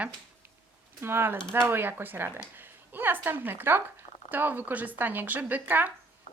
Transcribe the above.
No ale dało jakoś radę. I następny krok to wykorzystanie grzybyka.